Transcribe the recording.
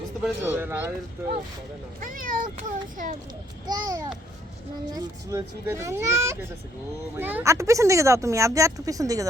বুঝতে পেরেছো? আমি। আর একটু পিছন দিকে যাও তুমি, আপনি একটু পিছন দিকে যাও।